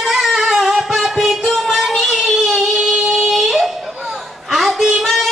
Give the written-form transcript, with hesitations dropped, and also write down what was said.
पापी तू मनी आदि।